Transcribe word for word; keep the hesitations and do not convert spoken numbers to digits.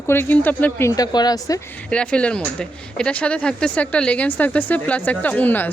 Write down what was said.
করে কিন্তু আপনার প্রিন্টটা করা আছে র্যাফেলের মধ্যে। এটার সাথে থাকতেছে একটা লেগেন্স থাকতেছে, প্লাস একটা উন্না।